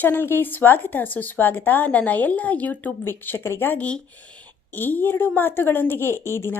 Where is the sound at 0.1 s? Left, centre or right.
Left.